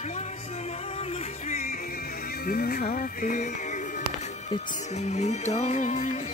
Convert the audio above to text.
You know how I feel. It's a new dawn.